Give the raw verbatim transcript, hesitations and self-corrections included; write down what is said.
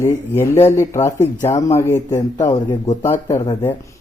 ಎಲ್ಲೆಲ್ಲಿ traffic jam ಆಗೈತೆ ಅಂತ ಅವ್ರಿಗೆ ಗೊತ್ತಾಗ್ತಾ ಇರ್ತದೆ.